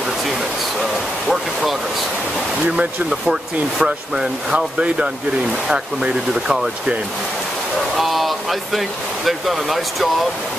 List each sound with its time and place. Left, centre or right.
1.2 s speech: centre
3.1 s speech: centre
8.0 s speech: centre